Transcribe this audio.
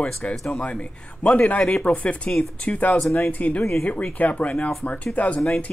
Voice, guys, don't mind me. Monday night, April 15th, 2019, doing a hit recap right now from our 2019